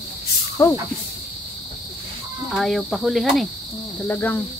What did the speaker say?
Oh. Ayaw pahulihan eh. Talagang.